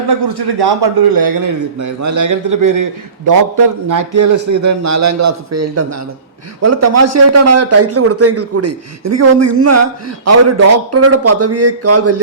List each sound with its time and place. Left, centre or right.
0.1 s a man's voice: right